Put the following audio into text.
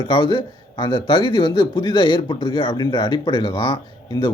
யாருக்காவது அந்த தகுதி வந்து புதிதாக ஏற்பட்டிருக்கு அப்படின்ற அடிப்படையில் தான் இந்த.